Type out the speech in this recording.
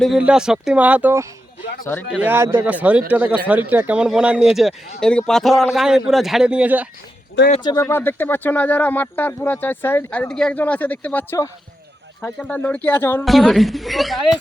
Builder শক্তি মাহাতো। ইয়ার দেখো শরীরটা, দেখো শরীরটা কেমন বানায় নিয়েছে। এদিকে পাথর আলগায় পুরো ঝাড়ে নিয়েছে। তো এই হচ্ছে ব্যাপার, দেখতে পাচ্ছ না যারা মাঠটার পুরো চার সাইড। আর এদিকে একজন আছে দেখতে পাচ্ছ, সাইকেলটা লড়কে আছে।